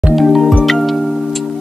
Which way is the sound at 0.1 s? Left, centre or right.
Centre.